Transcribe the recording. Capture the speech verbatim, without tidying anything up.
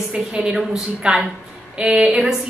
Este género musical. Eh, he recibido